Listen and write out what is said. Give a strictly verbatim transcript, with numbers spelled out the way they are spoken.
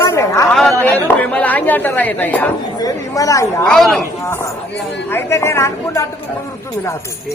ఆమె పేరు విమలాంగి అంటారు అయ్యా. పేరు హిమాలయ. అవును. అయితే నేను అనుకున్నట్టు కుదురుతుంది నాకు.